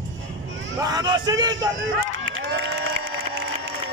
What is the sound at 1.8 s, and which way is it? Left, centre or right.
Crowd, right.